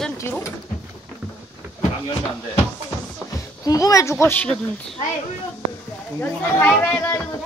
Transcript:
뒤로? 양이 얼마 안 돼. 궁금해 죽으시겠는데. 가위바위보.